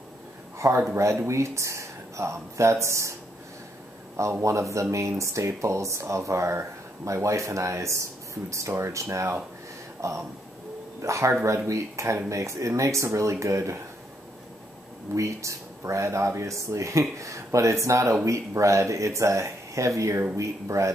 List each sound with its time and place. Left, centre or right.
0.6 s a man's voice: right
4.2 s speech: right
15.1 s speech: right